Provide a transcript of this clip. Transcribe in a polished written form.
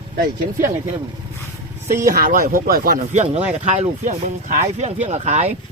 ได้เข็นเฟี้ยงไอ้ทีละ400-500 600ก้อนเฟี้ยงยังไงก็ถ่ายรูปเฟี้ยงเบิ่งขายเฟี้ยงเฟี้ยงก็ขาย